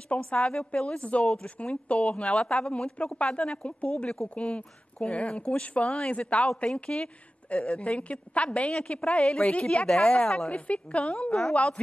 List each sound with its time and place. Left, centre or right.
0.1 s a woman's voice: left
6.7 s a woman's voice: centre
7.4 s a woman's voice: left
10.2 s a woman's voice: centre
10.5 s a woman's voice: left